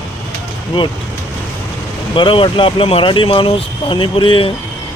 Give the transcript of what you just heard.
Good, बरं वाटलं, आपला मराठी माणूस पाणीपुरी.